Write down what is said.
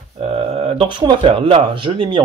Donc ce qu'on va faire, là, je l'ai mis en